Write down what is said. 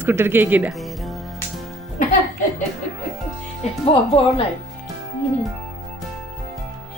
বিস্কুটের কেক এটা। বড় নাই।